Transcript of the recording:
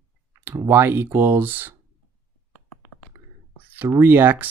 Y equals 3x.